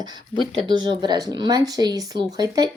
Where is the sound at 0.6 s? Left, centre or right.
Centre.